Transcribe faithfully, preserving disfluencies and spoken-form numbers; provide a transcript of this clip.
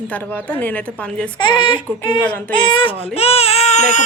తర్వాత నేనైతే పని చేసుకోవాలి, కుకింగ్ అదంతా చేసుకోవాలి. లేకపోతే.